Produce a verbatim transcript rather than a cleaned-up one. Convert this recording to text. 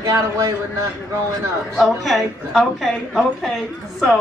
Got away with nothing growing up. Okay, okay, okay. So.